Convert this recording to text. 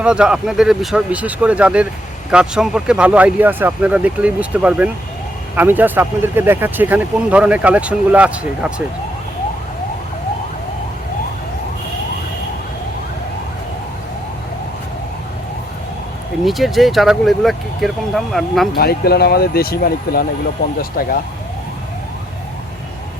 আপনাদের বিষয়, বিশেষ করে যাদের গাছ সম্পর্কে ভালো আইডিয়া আছে, আপনারা দেখলেই বুঝতে পারবেন। আমি জাস্ট আপনাদেরকে দেখাচ্ছি এখানে কোন ধরনের কালেকশনগুলো আছে গাছের। এই নিচের যে চারাগুলো, এগুলো কীরকম দাম আর নাম কি? মানিক পেলান, আমাদের দেশি মানিক পেলান, এগুলো 50 টাকা।